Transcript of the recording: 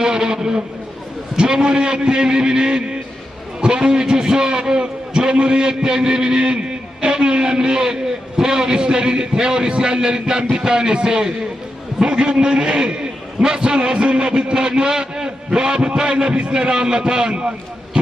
Cumhuriyet devriminin koruyucusu, Cumhuriyet devriminin en önemli teorisyenlerinden bir tanesi. Bugünleri nasıl hazırladıklarını rabıtayla bizlere anlatan.